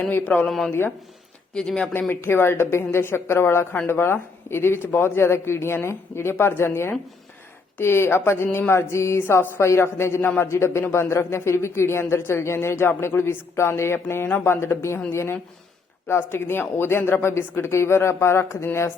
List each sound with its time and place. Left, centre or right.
0.1 s speech: left
0.4 s speech: centre
1.9 s speech: left